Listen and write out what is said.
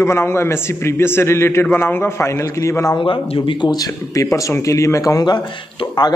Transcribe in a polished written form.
बनाऊंगा, MSc previous से related बनाऊंगा, फाइनल के लिए बनाऊंगा, जो भी कोच पेपर्स उनके लिए मैं कहूंगा। तो।